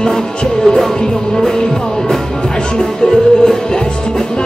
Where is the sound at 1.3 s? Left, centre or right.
Centre.